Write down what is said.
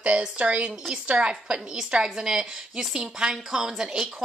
This during Easter, I've put in Easter eggs in it. You've seen pine cones and acorns.